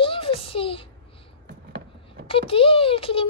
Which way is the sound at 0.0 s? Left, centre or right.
Centre.